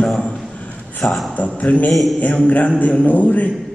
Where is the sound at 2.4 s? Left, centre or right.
Left.